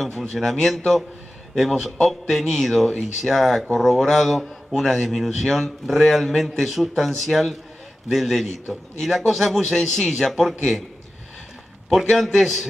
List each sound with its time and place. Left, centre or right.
0.1 s speech: centre
12.1 s speech: centre